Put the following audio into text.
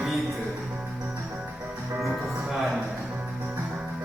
Квіти, ми кохання.